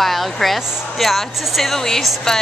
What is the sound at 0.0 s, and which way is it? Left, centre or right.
A woman's voice, centre.